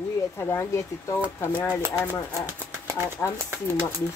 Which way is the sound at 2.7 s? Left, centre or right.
Right.